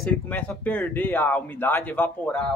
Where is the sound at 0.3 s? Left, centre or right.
Centre.